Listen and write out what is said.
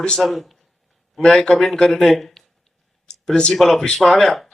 Sir, may I come in કરીને principal ઓફિસમાં આવ્યા.